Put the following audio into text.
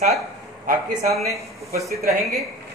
साथ आपके सामने उपस्थित रहेंगे।